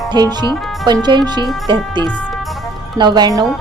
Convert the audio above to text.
888533 99.